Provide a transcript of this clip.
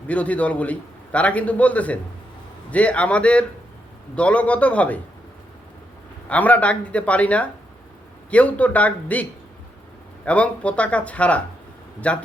বিরোধী দলগুলি, তারা কিন্তু বলতেছেন যে আমাদের দলগতভাবে আমরা ডাক দিতে পারি না, কেউ তো ডাক দিক, এবং পতাকা ছাড়া জাতীয়।